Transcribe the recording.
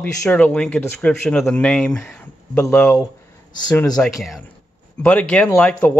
Be sure to link a description of the name below as soon as I can. But again, like the